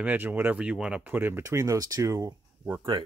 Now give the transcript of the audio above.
Imagine whatever you want to put in between those two work great.